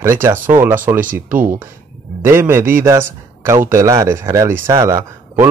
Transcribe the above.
Rechazó la solicitud de medidas cautelares realizada por